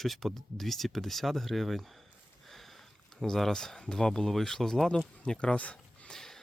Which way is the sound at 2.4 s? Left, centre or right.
Centre.